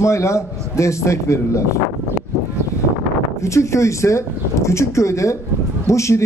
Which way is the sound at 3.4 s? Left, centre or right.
Left.